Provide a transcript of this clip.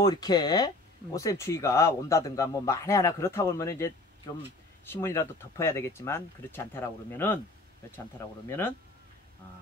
이렇게 꽃샘추위가 온다든가 뭐 만에 하나 그렇다고 하면 이제 좀 신문이라도 덮어야 되겠지만 그렇지 않다라고 그러면은.